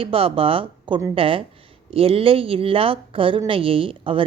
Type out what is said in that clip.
சாய்பாபா கொண்ட எல்லையில்லாக் கருணையை.